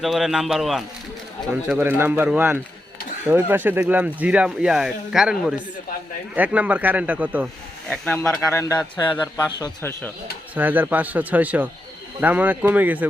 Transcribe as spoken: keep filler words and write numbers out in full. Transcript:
পঞ্চগড়ের number one. পঞ্চগড়ের number one. তো ওই পাশে দেখলাম জিরা ইয়া কারেন্ট মরিচ, এক নাম্বার কারেন্টটা কত? এক নাম্বার কারেন্টটা ছয় হাজার পাঁচশো ছয়শো। ছয় হাজার পাঁচশো ছয়শো, দাম অনেক কমে গেছে।